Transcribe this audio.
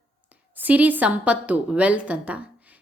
ಸಿರಿ ಸಂಪತ್ತು, ವೆಲ್ತ್ ಅಂತ.